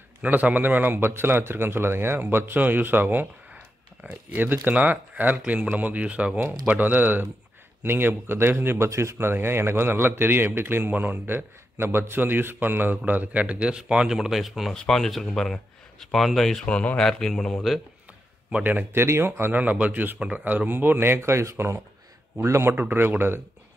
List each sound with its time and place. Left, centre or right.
0.2 s a man's voice: right
4.0 s speech: right
4.4 s a man's voice: right; by 16.6 s centre
16.6 s speech: centre
18.6 s speech: right
18.9 s a man's voice: right
19.6 s a man's voice: right
22.8 s a man's voice: right